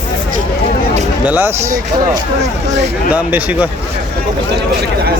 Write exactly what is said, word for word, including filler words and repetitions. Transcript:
বেলাস দাম বেশি কয়।